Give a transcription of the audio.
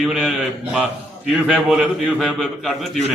TV5 పోలేదు, TV5 కాదు TV9.